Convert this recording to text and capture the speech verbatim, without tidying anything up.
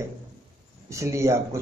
इसलिए आपको।